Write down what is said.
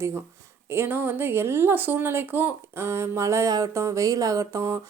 அதிகம். ஏன்னா வந்து எல்லா சூழ்நிலைக்கும் மழையாகட்டும் வெயிலாகட்டும்.